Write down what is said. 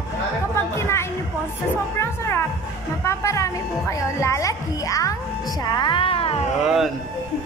Kapag kinain niyo po, sa sobrang sarap, mapaparami po kayo, lalaki ang tiyan. Ayun.